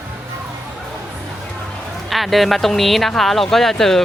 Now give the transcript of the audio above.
เดินมาตรงนี้นะคะ เราก็จะเจอ